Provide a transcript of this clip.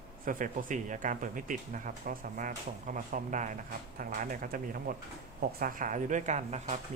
Surface Pro 4 อาการเปิดไม่ติดนะครับ ก็สามารถส่งเข้ามาซ่อมได้นะครับ ทางร้านเนี่ยก็จะมีทั้งหมด 6 สาขาอยู่ด้วยกันนะครับ